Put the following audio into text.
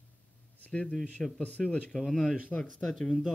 Следующая посылочка, вона йшла, кстати, він дав.